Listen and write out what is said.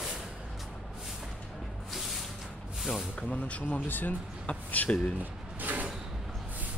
Ja, hier kann man dann schon mal ein bisschen abchillen.